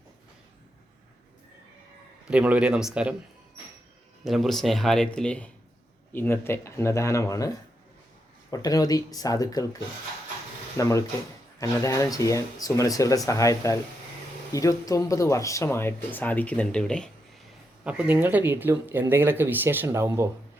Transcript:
പ്രിയമുള്ളവരെ നമസ്കാരം. നിലമ്പൂർ സ്നേഹാലയത്തിലെ ഇന്നത്തെ അന്നദാനമാണ്. ഒട്ടനവധി സാധുക്കൾക്ക് നമ്മൾക്ക് അന്നദാനം ചെയ്യാൻ സുമനസ്സുകളുടെ സഹായത്താൽ 29 വർഷമായിട്ട് സാധിക്കുന്നുണ്ട് ഇവിടെ. അപ്പോൾ നിങ്ങളുടെ വീട്ടിലും എന്തെങ്കിലുമൊക്കെ വിശേഷം ഉണ്ടാകുമ്പോൾ